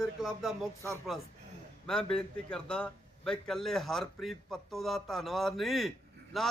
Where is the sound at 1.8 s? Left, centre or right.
Centre.